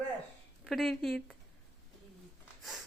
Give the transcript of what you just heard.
Привіт.